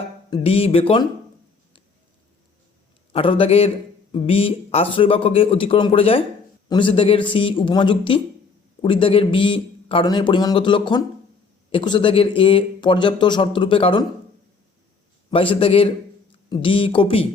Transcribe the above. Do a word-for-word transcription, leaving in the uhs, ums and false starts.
D bacon. আঠারো দাগের B আশ্রয় বাক্যকে অতিক্রম করে যায়। উনিশের দাগের সি উপমা যুক্তি। কুড়ির দাগের বি কারণের পরিমাণগত লক্ষণ। একুশের দাগের এ পর্যাপ্ত শর্তরূপে কারণ। বাইশের দাগের ডি কপি।